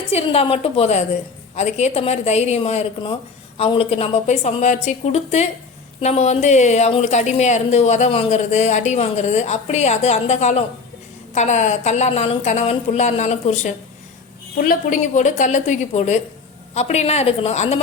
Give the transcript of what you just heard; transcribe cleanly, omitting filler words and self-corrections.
இருந்தால் மட்டும் போதாது, அதுக்கேற்ற மாதிரி தைரியமாக இருக்கணும். அவங்களுக்கு நம்ம போய் சம்பாரித்து கொடுத்து நம்ம வந்து அவங்களுக்கு அடிமையாக இருந்து உத வாங்குறது, அடி வாங்குறது, அப்படி அது அந்த காலம். கல்லானாலும் கணவன், புல்லானாலும் புருஷன், புல்லை பிடுங்கி போடு, கல்லை தூக்கி போடு, அப்படிலாம் இருக்கணும். அந்த.